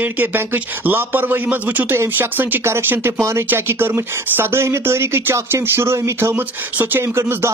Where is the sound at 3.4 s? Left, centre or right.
Right.